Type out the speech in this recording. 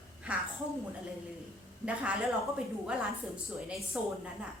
หาข้อมูลอะไรเลยนะคะ แล้วเราก็ไปดูว่าร้านเสริมสวยในโซนนั้นอะ